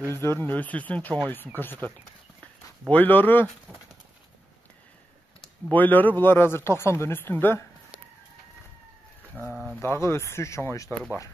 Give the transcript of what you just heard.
Өздөрүнүн өсүүсүн, чоңоюусун көрсөтөт. Бойлору булар азыр 90дун үстүндө, дагы өсүш, чоңоюштары бар.